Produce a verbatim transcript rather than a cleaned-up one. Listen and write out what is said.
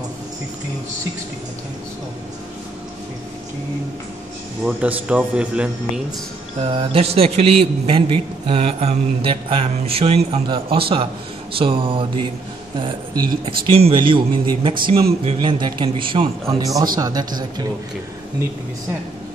fifteen sixty, I think so. fifteen. What does top wavelength means? Uh, that's the actually bandwidth uh, um, that I am showing on the O S A. So the uh, extreme value, I mean the maximum wavelength that can be shown on the O S A, that is actually okay. need to be set.